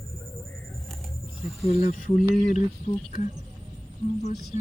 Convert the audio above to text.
শাপলা ফুলের পোকা।